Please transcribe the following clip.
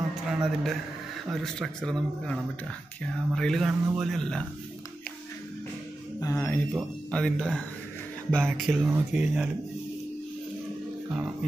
മാത്രമാണ് അതിന്റെ ആ ഒരു സ്ട്രക്ചർ നമുക്ക് കാണാൻ പറ്റുക. ക്യാമറയിൽ കാണുന്ന പോലെയല്ല. ഇനിയിപ്പോൾ അതിന്റെ ബാക്കിൽ നോക്കി കഴിഞ്ഞാലും കാണാം.